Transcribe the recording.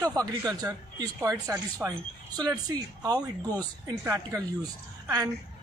Of agriculture is quite satisfying. So let's see how it goes in practical use and